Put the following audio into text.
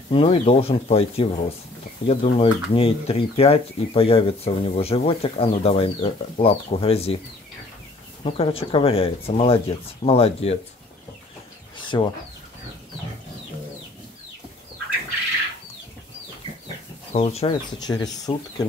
Ну и должен пойти в рост. Я думаю, дней 3-5 и появится у него животик. А ну давай, лапку грызи. Ну, короче, ковыряется. Молодец, молодец. Все. Получается, через сутки.